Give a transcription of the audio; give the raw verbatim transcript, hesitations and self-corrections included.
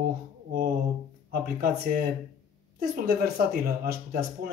O aplicație destul de versatilă, aș putea spune.